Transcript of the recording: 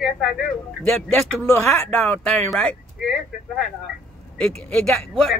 Yes, I do. That's the little hot dog thing, right? Yes, it's a hot dog. It got what?